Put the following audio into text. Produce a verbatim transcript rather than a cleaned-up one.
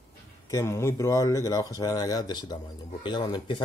Que es muy probable que las hojas se vayan a quedar de ese tamaño, porque ya cuando empieza